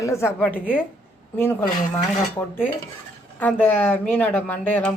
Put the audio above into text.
நல்ல சாப்பாட்டுக்கு மீன் குழம்பு மாங்காய் போட்டு அந்த மீனோட மண்டையெல்லாம்.